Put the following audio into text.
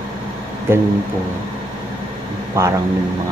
Ganun po, parang may mga